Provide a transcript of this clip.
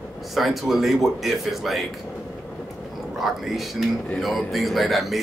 Signed to a label if it's like Roc Nation, you know, things like that.